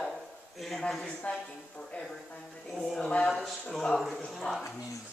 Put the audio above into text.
And I just thank him for everything that he's allowed us to accomplish. Glory to God.